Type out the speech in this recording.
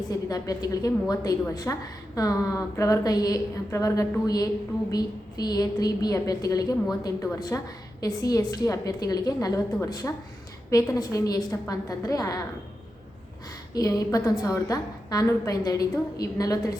ಸೇರಿದ ಅಭ್ಯರ್ಥಿಗಳಿಗೆ 35 ವರ್ಷ. ಪ್ರವರ್ಗ ಎ, ಪ್ರವರ್ಗ 2A, 2B, 3A, 3B ಅಭ್ಯರ್ಥಿಗಳಿಗೆ 38 ವರ್ಷ. SC, ST ಅಭ್ಯರ್ಥಿಗಳಿಗೆ 40 ವರ್ಷ. ವೇತನ ಶ್ರೇಣಿ ಎಷ್ಟಪ್ಪ ಅಂತಂದರೆ 21,400 ರೂಪಾಯಿಂದ ಹಿಡಿದು 42.